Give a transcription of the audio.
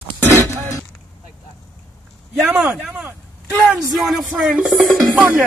Like that. Yeah, man. Cleanse you and your friends. Money.